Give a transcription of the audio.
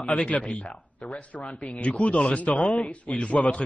Avec l'appli. Du coup, dans le restaurant, ils voient votre